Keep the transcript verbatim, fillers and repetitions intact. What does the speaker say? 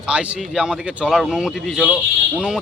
আইসি যে আমাদেরকে চলার অনুমতি দিয়েছিল, অনুমতি।